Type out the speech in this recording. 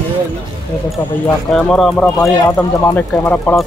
ये देखा भैया कैमरा वैमरा भाई, आदम जमाने का कैमरा पड़ा।